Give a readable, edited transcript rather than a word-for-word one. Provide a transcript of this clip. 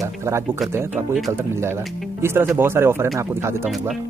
अगर आज बुक करते हैं तो आपको ये कल तक मिल जाएगा। इस तरह से बहुत सारे ऑफर है, मैं आपको दिखा देता हूँ एक बार।